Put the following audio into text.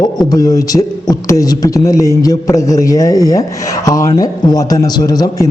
ഉപയോഗിച്ച് ഉത്തേജിപ്പിക്കുന്ന ലൈംഗിക പ്രക്രിയയെ ആണ് വദനസുരതം.